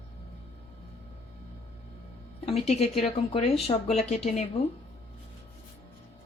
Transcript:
আমি ঠিক একই রকম করে সবগুলা কেটে নেব।